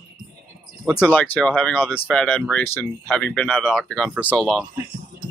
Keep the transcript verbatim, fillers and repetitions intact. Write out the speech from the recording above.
What's it like, Chael, having all this fan admiration, having been out of the octagon for so long?